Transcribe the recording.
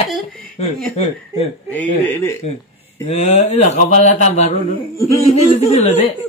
Ini. Lah kepala tambah rono. Ini lho, Dek.